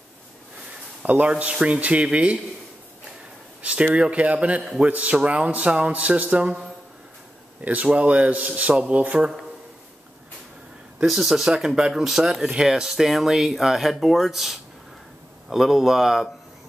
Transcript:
A large screen TV, stereo cabinet with surround sound system, as well as subwoofer. This is a second bedroom set. It has Stanley headboards, a little